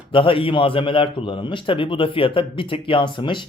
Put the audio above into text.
Daha iyi malzemeler kullanılmış. Tabi bu da fiyata bir tık yansımış.